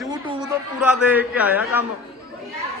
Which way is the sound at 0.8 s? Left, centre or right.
Centre.